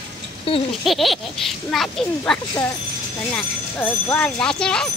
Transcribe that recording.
मातिन बस, गन, बस जाचे।